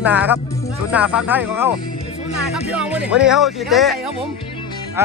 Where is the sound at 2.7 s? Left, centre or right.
Centre.